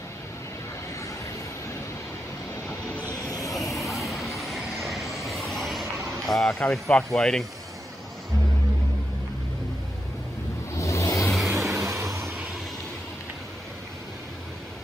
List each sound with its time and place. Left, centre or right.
3.2 s vehicle: left
3.4 s vehicle: centre
10.7 s vehicle: left
11.5 s vehicle: right